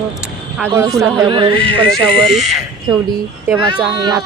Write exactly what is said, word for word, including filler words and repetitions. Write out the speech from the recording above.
अजून फुलं हळूहळू कलशावर ठेवली तेव्हाच आहे.